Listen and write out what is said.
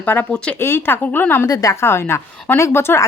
পাড়া পড়ছে। এই ঠাকুরগুলো না আমাদের দেখা হয় না অনেক বছর।